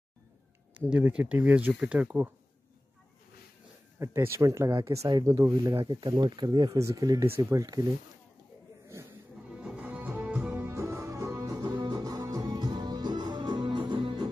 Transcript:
ये देखिए TVS Jupiter को अटैचमेंट लगा के साइड में दो व्हील लगा के कन्वर्ट कर दिया फिजिकली डिसेबल्ड के लिए।